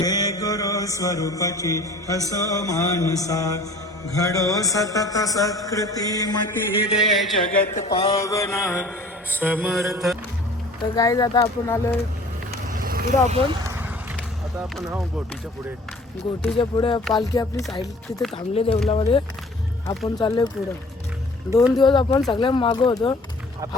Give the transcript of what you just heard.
गुरु स्वरूपाची हसो मानसा, घडो सतत सत्कृती मती दे जगत पावना समर्थ. तर गाईज, आता आपण आलोय पुढं आपण. आता आपण हा गोटीच्या पुढे. गोटीच्या पुढे. पालखी आपली साईड तिथे थांबले देवलामध्ये. आपण चाललोय पुढं. 2 दिवस आपण सगळ्या मागं होतो.